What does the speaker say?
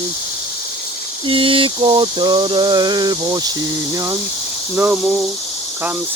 이 꽃들을 보시면 너무 감사.